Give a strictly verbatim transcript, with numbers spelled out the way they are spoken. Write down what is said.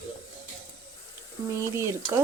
மீதி இருக்க.